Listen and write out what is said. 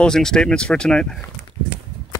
Closing statements for tonight?